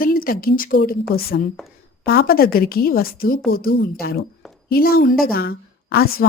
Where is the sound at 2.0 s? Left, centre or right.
Left.